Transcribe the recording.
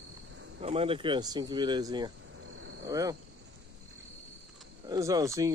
A mãe da criancinha, que belezinha. Tá vendo? Anzolzinho.